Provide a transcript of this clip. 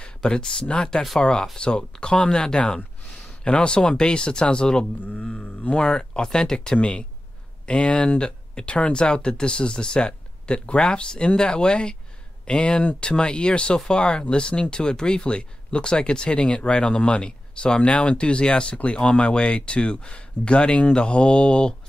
But it's not that far off, so calm that down. And also on bass, it sounds a little more authentic to me. And it turns out that this is the set that graphs in that way, and to my ear so far, listening to it briefly, looks like it's hitting it right on the money. So I'm now enthusiastically on my way to gutting the whole